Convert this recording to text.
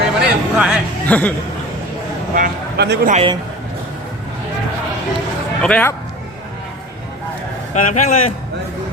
มานี่กูถ่ายให้ มาตอนนี้กูถ่ายเอง โอเคครับ ใส่น้ำแข็งเลย